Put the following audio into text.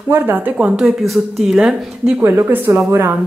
Guardate quanto è più sottile di quello che sto lavorando.